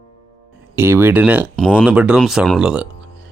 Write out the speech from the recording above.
ഈ വീടിന് 3 ബെഡ്റൂംസാണുള്ളത്.